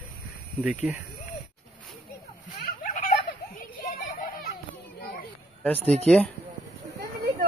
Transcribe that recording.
देखिए। गाइस देखिए।